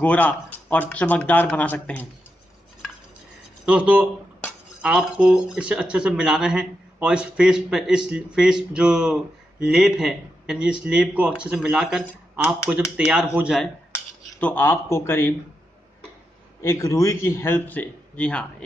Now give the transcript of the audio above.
गोरा और चमकदार बना सकते हैं। दोस्तों, आपको इसे अच्छे से मिलाना है और इस फेस पे, इस फेस जो लेप है, यानी इस लेप को अच्छे से मिलाकर आपको जब तैयार हो जाए तो आपको करीब एक रुई की हेल्प से, जी हाँ,